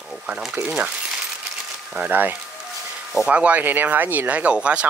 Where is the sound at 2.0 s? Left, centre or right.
Right.